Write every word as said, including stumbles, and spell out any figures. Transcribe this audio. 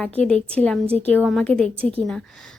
তাকিয়ে দেখছিলাম যে কেউ আমাকে দেখছে কি না।